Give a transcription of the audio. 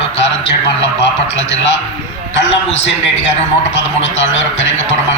కారంచేడు మండలం, బాపట్ల జిల్లా. కళ్ళం హుసేన్ రెడ్డి గారు 113 తాళ్ళూరు, ఫిరంగిపురం.